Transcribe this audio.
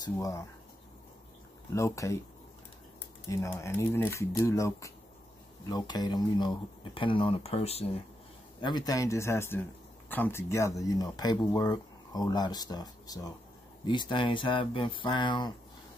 To locate, you know, and even if you do locate them, you know, depending on the person, everything just has to come together, you know, paperwork, whole lot of stuff. So these things have been found.